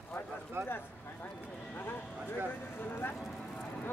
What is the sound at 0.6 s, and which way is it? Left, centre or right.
Speech, right.